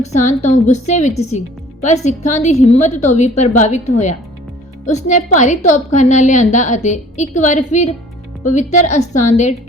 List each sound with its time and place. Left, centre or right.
0.0 s a woman's voice: left